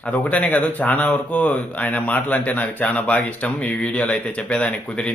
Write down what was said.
అదొకటనే కాదు, చాలా వరకు ఆయన మాటలు అంటే నాకు చాలా బాగా ఇష్టం. ఈ వీడియోలో అయితే చెప్పేదానికి కుదిరింది.